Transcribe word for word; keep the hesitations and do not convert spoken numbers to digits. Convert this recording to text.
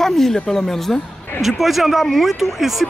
Família, pelo menos, né? Depois de andar muito e se